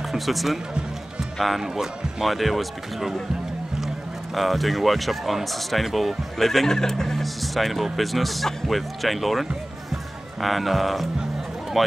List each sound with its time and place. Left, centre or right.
0.1 s speech: centre
1.6 s speech: centre
4.4 s speech: centre